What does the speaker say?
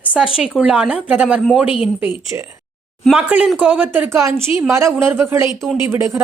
சர்ச்சைக்குள்ளான பிரதமர் மோடியின் பேச்சு. மக்களின் கோபத்திற்கு அஞ்சி மத உணர்வுகளை தூண்டிவிடுகிறார்.